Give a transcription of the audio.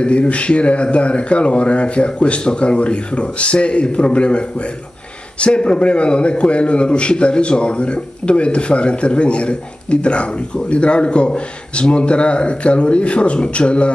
Di riuscire a dare calore anche a questo calorifero, se il problema è quello. Se il problema non è quello e non riuscite a risolvere, dovete fare intervenire l'idraulico. L'idraulico smonterà il calorifero, cioè